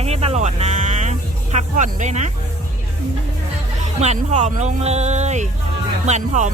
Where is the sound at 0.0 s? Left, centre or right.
Right.